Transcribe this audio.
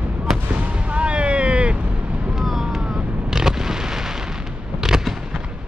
Vai!